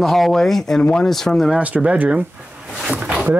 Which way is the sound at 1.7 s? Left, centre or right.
Centre.